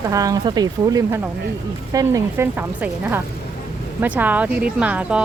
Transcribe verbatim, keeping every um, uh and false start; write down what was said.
ทางสตรีทฟู้ดริมถนนอีกอีกเส้นหนึ่งเส้นสามเสนนะคะ เมื่อเช้าที่ริดมาก็